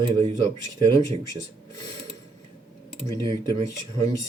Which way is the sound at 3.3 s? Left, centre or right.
Centre.